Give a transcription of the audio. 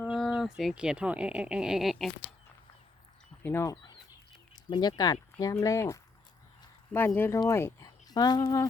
เสียงเขียดฮ้องแอ๊กแอ๊กแอ๊กแอ๊กแอ๊กแอ๊ก พี่น้อง บรรยากาศยามแลง บ้านยายร้อย ป้า